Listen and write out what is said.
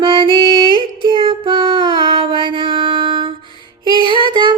ನಿತ್ಯ ಪಾವನ. ಇಹದ.